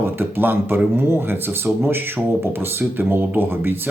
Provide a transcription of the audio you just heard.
План перемоги — це все одно, що попросити молодого бійця.